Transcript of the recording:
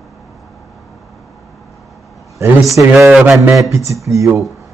Leseyè renmen pitit li yo.